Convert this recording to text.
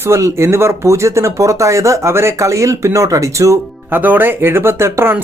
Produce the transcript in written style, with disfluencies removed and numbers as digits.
എന്നിവർ 0-ന് പുറത്തായത് അവരെ കളിയിൽ പിന്നോട്ടടിച്ചു. അതോടെ 78 റൺസ്.